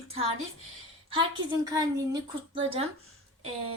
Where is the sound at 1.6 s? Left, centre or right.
Centre.